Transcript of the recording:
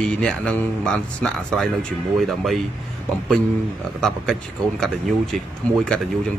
នាក់នឹងបានស្នាក់អាស្រ័យនៅជាមួយដើម្បីបំពេញកាតព្វកិច្ចជាកូនកតញ្ញូជាក្មួយកតញ្ញូចឹង។